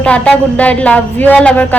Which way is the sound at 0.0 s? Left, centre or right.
Centre.